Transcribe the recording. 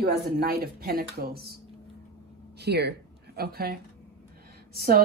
You as a Knight of Pentacles here, okay? So